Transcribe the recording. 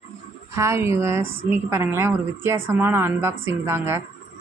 Hi viewers, இன்றைக்கி பாருங்களேன் ஒரு வித்தியாசமான அன்பாக்சிங் தாங்க.